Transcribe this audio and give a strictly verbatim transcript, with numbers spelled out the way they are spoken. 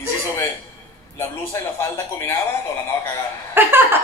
Inciso B. ¿La blusa y la falda combinaban o la andaba cagando?